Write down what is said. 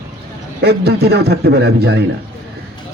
1, 2, 3-এও থাকতে পারে, আমি জানি না।